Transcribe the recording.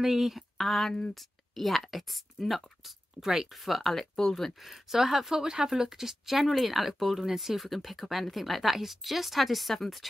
And yeah, it's not great for Alec Baldwin. So I thought we'd have a look just generally at Alec Baldwin and see if we can pick up anything like that. He's just had his seventh